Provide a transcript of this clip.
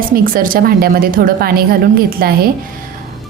मिक्सरच्या भांड्यामध्ये थोडं पाणी घालून घेतलं आहे.